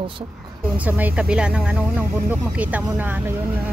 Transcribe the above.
Usok. Doon sa may kabila ng ano ng bundok, makita mo na ano yun.